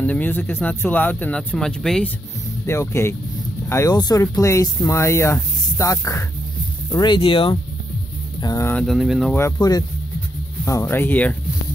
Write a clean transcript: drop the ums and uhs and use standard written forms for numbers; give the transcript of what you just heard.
The music is not too loud and not too much bass. They're okay. I also replaced my stock radio. I don't even know where I put it. Oh, right here.